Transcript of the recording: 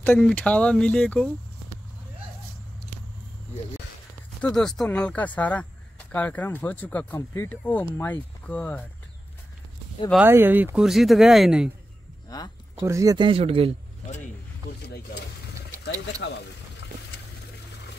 तक मिठावा मिले को। तो दोस्तों नल का सारा कार्यक्रम हो चुका complete. Oh my God, ए भाई अभी कुर्सी तो गया ही नहीं। हाँ? कुर्सी तो यहीं छूट गई। अरे कुर्सी नहीं क्या सही देखा बाबू।